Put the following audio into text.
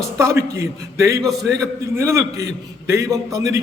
പ്രസ്താവിക്കുകയും ദൈവസ്നേഹത്തിൽ നിലനിൽക്കുകയും ദൈവം തന്നിരിക്കുന്ന.